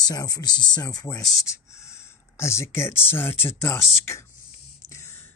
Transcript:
South, this is southwest as it gets to dusk.